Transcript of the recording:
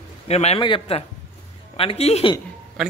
నేను మా అమ్మకి చెప్తా, వానికి.